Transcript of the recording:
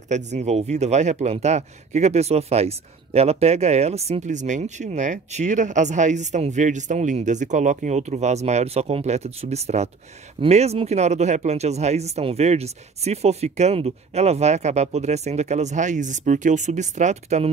Que está desenvolvida, vai replantar, o que que a pessoa faz? Ela pega ela simplesmente, né, tira, as raízes estão verdes, estão lindas, e coloca em outro vaso maior e só completa de substrato. Mesmo que na hora do replante as raízes estão verdes, se for ficando, ela vai acabar apodrecendo aquelas raízes, porque o substrato que está no